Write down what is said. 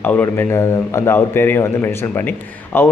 அவரோட அந்த அவர் பேரையும் வந்து மென்ஷன் பண்ணி அவர்.